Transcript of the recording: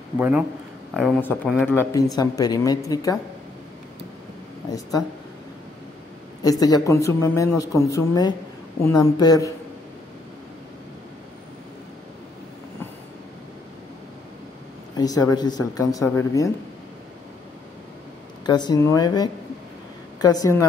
Bueno, ahí vamos a poner la pinza amperimétrica. Ahí está. Este ya consume menos, consume 1 amper. Ahí se a ver si se alcanza a ver bien. Casi 9, casi 1